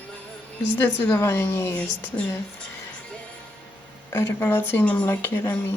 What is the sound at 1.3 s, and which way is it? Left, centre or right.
Speech, left.